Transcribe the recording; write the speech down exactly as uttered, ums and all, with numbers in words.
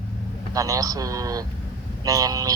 ตอนนี้คือ เนนมี